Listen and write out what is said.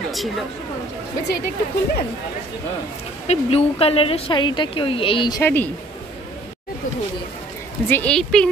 ছিল। বলছি এটা একটু খুলবেন? ওই ব্লু কালারের শাড়িটা কি ওই এই শাড়ি? যে এই পিঙ্ক।